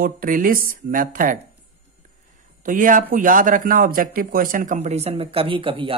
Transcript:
Trellis method. तो ये आपको याद रखना, objective question competition में कभी कभी।